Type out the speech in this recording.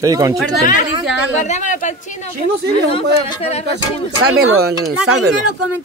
Sí, con chino. Guardémoslo para el chino. Chino sí, no puede hacer arroz chino. Sálvelo, sálvelo.